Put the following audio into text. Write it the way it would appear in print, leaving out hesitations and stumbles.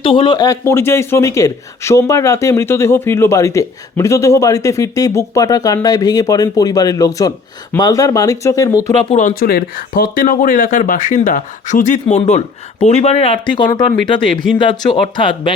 মৃত্যু হলো এক পরিযায়ী শ্রমিকের। সোমবার রাতে মৃতদেহ ফিরল বাড়িতে। মৃতদেহ বাড়িতে ফিরতেই বুকপাটা কান্নায় ভেঙে পড়েন পরিবারের লোকজন। মালদার মানিকচকের মথুরাপুর অঞ্চলের ফত্তেনগর এলাকার বাসিন্দা সুজিত মণ্ডল পরিবারের আর্থিক অনটন মেটাতে ভিন রাজ্য অর্থাৎ।